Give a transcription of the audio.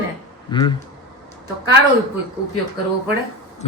તો કાળો ઉપયોગ કરવો પડે.